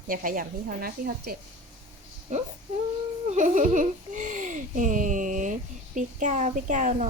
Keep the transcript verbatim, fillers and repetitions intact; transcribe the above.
อย่าขยำพี่เขานะ พี่เขาเจ็บ เอ๋พี่ก้าวพี่ก้าวน้